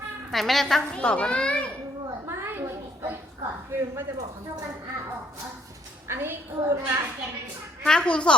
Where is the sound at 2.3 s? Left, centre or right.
Right.